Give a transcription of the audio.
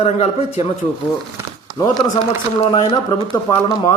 రంగాలపై చిన్నచూపు. నూతన సంవత్సరంలోనైనా ప్రభుత్వ పాలన.